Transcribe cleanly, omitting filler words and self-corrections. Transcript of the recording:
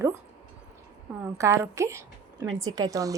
ಖಾರಕ್ಕೆ ಮೆಣಸಿನ್ಕಾಯಿ ತೊಗೊಂಡಿದ್ದೀನಿ.